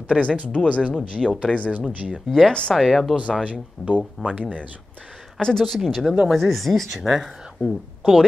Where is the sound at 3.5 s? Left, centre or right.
Right.